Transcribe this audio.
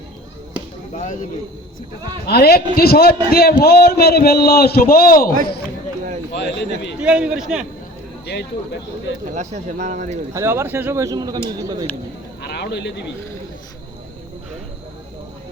আর একটি শট দিয়ে ফোর মেরে ফেললো শুভ। খেলা শেষে মারামারি করিস। খালি আবার শেষ হবে, সময় মিউজিক বাজাই দিবি। আর আউট হইলে দিবি।